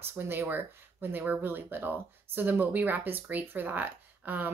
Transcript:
When they were really little. So the Moby Wrap is great for that.